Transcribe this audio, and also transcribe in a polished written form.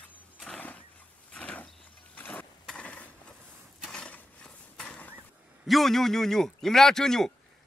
牛牛牛牛，你们俩真牛！